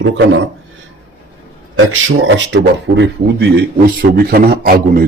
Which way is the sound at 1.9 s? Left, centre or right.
Right.